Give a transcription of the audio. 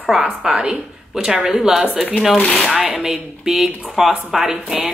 Crossbody, which I really love. So if you know me, I am a big crossbody fan.